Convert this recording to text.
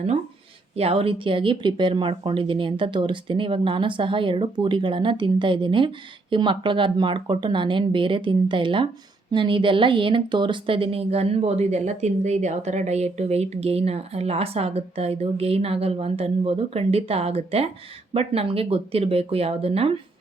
ನಾನು ಯಾವ ರೀತಿಯಾಗಿ ಪ್ರಿಪೇರ್ ಮಾಡ್ಕೊಂಡಿದ್ದೀನಿ ಅಂತ ತೋರಿಸ್ತೀನಿ. ಇವಾಗ ನಾನು ಸಹ ಎರಡು ಪೂರಿಗಳನ್ನು ತಿಂತಾಯಿದ್ದೀನಿ. ಈಗ ಮಕ್ಳಿಗೆ ಅದು ಮಾಡಿಕೊಟ್ಟು ನಾನೇನು ಬೇರೆ ತಿಂತಾಯಿಲ್ಲ. ನಾನು ಇದೆಲ್ಲ ಏನಕ್ಕೆ ತೋರಿಸ್ತಾ ಇದ್ದೀನಿ ಈಗ ಅನ್ಬೋದು, ಇದೆಲ್ಲ ತಿಂದರೆ ಇದು ಯಾವ ಥರ diet, weight gain loss ಆಗುತ್ತಾ, ಇದು ಗೈನ್ ಆಗಲ್ವಾ ಅಂತ ಅನ್ಬೋದು. ಖಂಡಿತ ಆಗುತ್ತೆ. ಬಟ್ ನಮಗೆ ಗೊತ್ತಿರಬೇಕು ಯಾವುದನ್ನು.